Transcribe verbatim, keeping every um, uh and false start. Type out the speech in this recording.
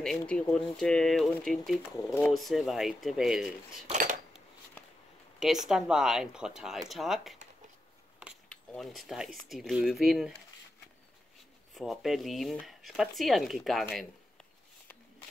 In die Runde und in die große, weite Welt. Gestern war ein Portaltag und da ist die Löwin vor Berlin spazieren gegangen.